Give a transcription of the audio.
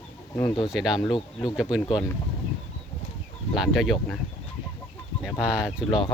นู่นตัวสีดำลูกเจ้าปืนกล หลานเจ้าหยกนะ เดี๋ยวพาสุดหล่อเข้า